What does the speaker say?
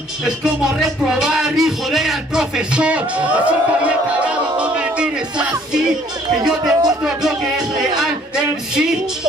Es como reprobar y joder al profesor. Así que bien cagado, no me mires así, que yo te muestro lo que es real MC.